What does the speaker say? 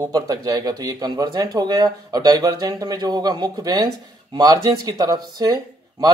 ऊपर तक जाएगा, तो ये कन्वर्जेंट हो गया। और डाइवर्जेंट में जो होगा मुख्य वेन्स मार्जिन्स की तरफ से।